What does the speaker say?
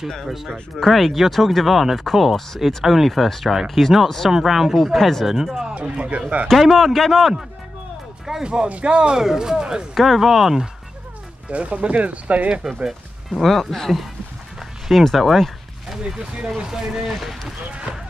First strike. Craig, you're talking to Von, of course. It's only first strike. He's not some round ball peasant. Game on, game on! Go, Von, go! Go, Von! Yeah, looks like we're going to stay here for a bit. Well, seems that way. Hey, just so you know, we're staying here.